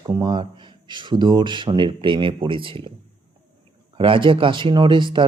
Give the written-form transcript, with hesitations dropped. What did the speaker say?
কুমার সুদর্শনের প্রেমে পড়েছিল। রাজা কাশী নরেশ তার